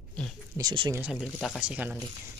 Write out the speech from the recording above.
Ini susunya sambil kita kasihkan nanti.